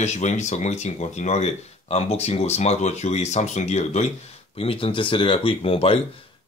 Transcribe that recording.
Și vă invit să urmăriți în continuare unboxing-ul smartwatch-ului Samsung Gear 2, primit în teste de la Quick Mobile.